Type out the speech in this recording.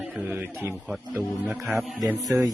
คือทีม costume นะครับแดนเซอร์